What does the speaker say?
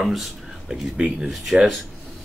Arms, like he's beating his chest.